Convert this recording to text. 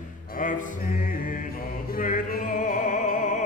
Have seen a great light.